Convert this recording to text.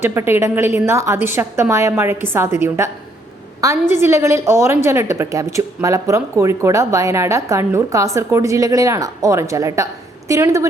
ഒറ്റപ്പെട്ട ഇടങ്ങളിൽ ഇന്ന് അതിശക്തമായ മഴയ്ക്ക് സാധ്യതയുണ്ട്. 5 ജില്ലകളിൽ ഓറഞ്ച് അലർട്ട് പ്രഖ്യാപിച്ചു. മലപ്പുറം, കോഴിക്കോട്, വയനാട്, കണ്ണൂർ, കാസർഗോഡ് ജില്ലകളിലാണ് ഓറഞ്ച് അലർട്ട്. തിരുവനന്തപുരം.